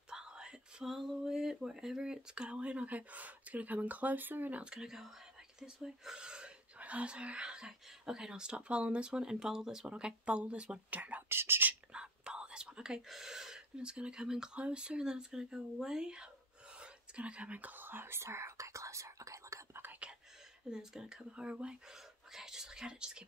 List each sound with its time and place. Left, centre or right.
0.1 s whispering: centre
0.8 s speech: centre; by 4.6 s right
4.6 s speech: centre
10.9 s speech: right
11.2 s speech: right
11.9 s speech: centre
16.8 s whispering: centre; by 19.6 s right
19.7 s whispering: right
20.7 s speech: centre
22.3 s whispering: centre